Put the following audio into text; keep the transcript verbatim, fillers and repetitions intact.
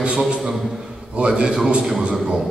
Собственным владеть русским языком.